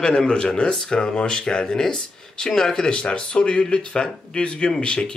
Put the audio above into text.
Ben Emre Hocanız, kanalıma hoş geldiniz. Şimdi arkadaşlar soruyu lütfen düzgün bir şekilde